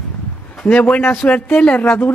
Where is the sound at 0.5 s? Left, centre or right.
Left.